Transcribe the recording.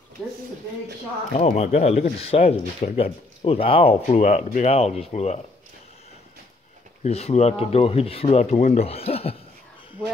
This is a big shop. Oh my God, look at the size of this. I got, oh, the owl flew out. The big owl just flew out. He just flew out the door. He just flew out the window.